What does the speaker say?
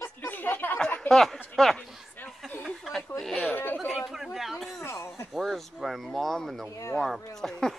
He's like looking around going, Look at he put him "What down. now?" Where's my mom in the Yeah, warmth? really.